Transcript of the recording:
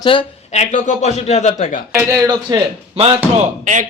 1,65,000 টাকা। এটা রেট হচ্ছে মাত্র এক।